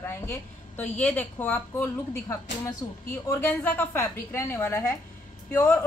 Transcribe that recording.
आएंगे। तो ये देखो, आपको लुक दिखाती हूँ मैं सूट की। ऑर्गेन्जा का फैब्रिक रहने वाला है, प्योर।